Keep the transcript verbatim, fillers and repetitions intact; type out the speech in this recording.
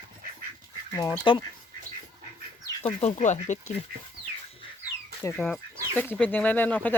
หมอต้ม ต้มต้นกล้วยให้เป็ดกิน แต่ก็จักสิเป็นอย่างไรแล้วเนาะเขา